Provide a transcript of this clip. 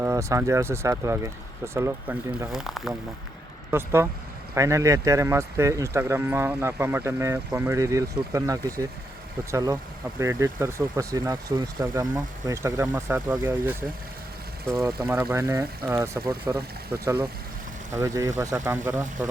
સાંજે આવશે 7 વાગે. તો ચલો, કન્ટિન્યુ રહો વ્લોગમાં. દોસ્તો, ફાઇનલી અત્યારે મસ્ત ઇન્સ્ટાગ્રામમાં નાખવા માટે મેં comedy reel shoot કરી નાખી છે. તો ચલો, આપણે એડિટ કરશું, પછી નાખશું ઇન્સ્ટાગ્રામમાં. તો ઇન્સ્ટાગ્રામમાં 7 વાગે આવી જશે. તો તમારા ભાઈને સપોર્ટ કરો. તો ચલો, હવે જઈએ પાછા કામ કરવા થોડો.